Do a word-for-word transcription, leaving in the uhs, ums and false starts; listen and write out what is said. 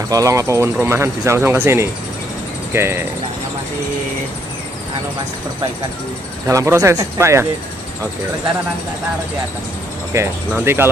Kolong ataupun rumahan bisa langsung ke sini. Oke. Nah, masih anu, Mas, perbaikan dulu. Dalam proses, Pak, ya. Oke. Rencana nanti tak taruh di atas. Oke, nanti kalau